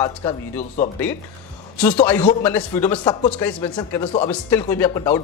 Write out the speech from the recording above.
आज का वीडियो दोस्तों अपडेट। दोस्तों I hope मैंने इस वीडियो में सब कुछ गाइस मेंशन कर दोस्तों। अब स्टिल कोई भी आपका डाउट।